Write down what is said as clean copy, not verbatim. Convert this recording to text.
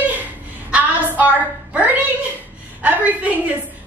Abs are burning. Everything is